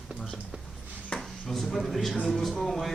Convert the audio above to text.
Велосипедна доріжка не обов'язково має.